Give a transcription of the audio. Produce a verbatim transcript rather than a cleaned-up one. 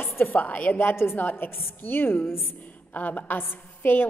Justify, and that does not excuse um, us failing.